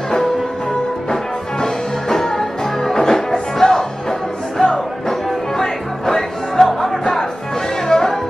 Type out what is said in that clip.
Slow, slow, quick, quick, slow. One more time.